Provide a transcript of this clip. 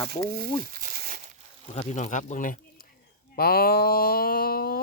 ครับโอ้ย ครับพี่น้องครับเบิ่งเนี่ย ป๊า